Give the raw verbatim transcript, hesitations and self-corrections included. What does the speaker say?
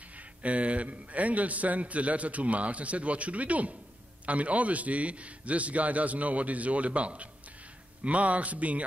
Uh, Engels sent a letter to Marx and said, what should we do? I mean, obviously, this guy doesn't know what it is all about. Marx, being